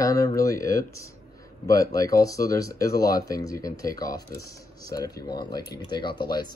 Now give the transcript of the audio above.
Kind of really it. But like also there's a lot of things you can take off this set if you want. Like you can take off the lights.